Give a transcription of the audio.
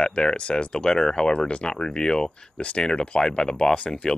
There it says, the letter, however, does not reveal the standard applied by the Boston Field.